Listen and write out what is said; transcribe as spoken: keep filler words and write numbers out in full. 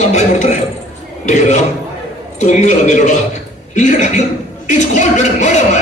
Bye കൊടുത്തേ. Day Ram, കൊന്നുകളഞ്ഞല്ലോടാ. ഇല്ലടാ. It's cold blooded murder.